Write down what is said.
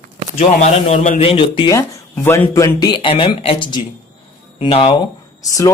जो हमारा normal range होती है 120 mmHg। Now slow.